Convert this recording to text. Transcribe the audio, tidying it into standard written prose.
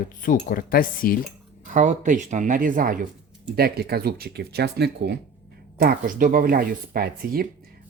Цукор та сіль. Хаотично нарізаю декілька зубчиків часнику. Також додаю спеції.